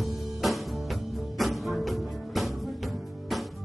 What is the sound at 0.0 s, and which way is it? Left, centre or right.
Music, centre.